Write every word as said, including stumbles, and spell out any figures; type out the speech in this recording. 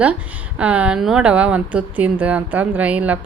ನೋಡವ್ವ ಒಂದು ತುತ್ತು ತಿಂದು ಅಂತಂದ್ರೆ, ಇಲ್ಲಪ್ಪ.